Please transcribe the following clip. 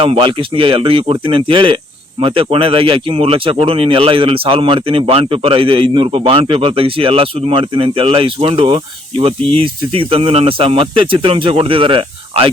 ಬಾಲಕೃಷ್ಣಗೆ ಎಲ್ರಿಗೂ ಕೊಡ್ತೀನಿ ಅಂತ ಹೇಳಿ, ಮತ್ತೆ ಕೊನೆಯದಾಗಿ ಅಕ್ಕಿ 3 ಲಕ್ಷ ಕೊಡು, ನೀನು ಎಲ್ಲ ಇದರಲ್ಲಿ ಸಾಲ್ವ್ ಮಾಡ್ತೀನಿ, ಬಾಂಡ್ ಪೇಪರ್ 500 ರೂಪಾಯಿ ಬಾಂಡ್ ಪೇಪರ್ ತೆಗಿಸಿ ಎಲ್ಲ ಸುದ್ದಿ ಮಾಡ್ತೀನಿ ಅಂತ ಎಲ್ಲ ಇಸ್ಕೊಂಡು ಇವತ್ತು ಈ ಸ್ಥಿತಿಗೆ ತಂದು ನನ್ನ ಮತ್ತೆ ಚಿತ್ರಹಿಂಸೆ ಕೊಡ್ತಿದ್ದಾರೆ.